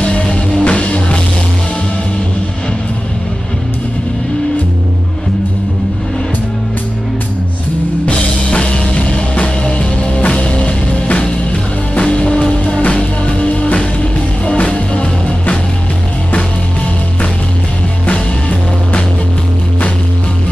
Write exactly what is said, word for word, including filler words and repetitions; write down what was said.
(no speech)